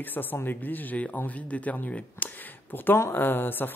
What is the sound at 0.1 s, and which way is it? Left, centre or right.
Speech, left.